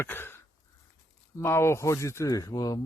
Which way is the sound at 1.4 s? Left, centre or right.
Centre.